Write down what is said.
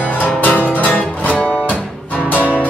(no speech)